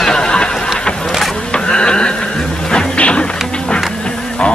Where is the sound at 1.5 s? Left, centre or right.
Centre.